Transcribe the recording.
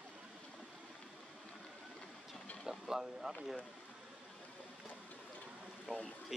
ដល់ផ្លូវអត់យើងចូលមក។